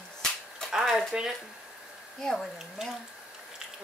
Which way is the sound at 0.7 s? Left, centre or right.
Centre.